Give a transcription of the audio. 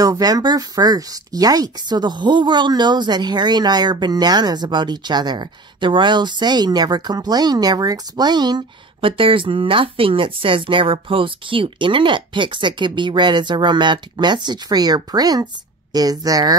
November 1st. Yikes. So the whole world knows that Harry and I are bananas about each other. The royals say never complain, never explain. But there's nothing that says never post cute internet pics that could be read as a romantic message for your prince, is there?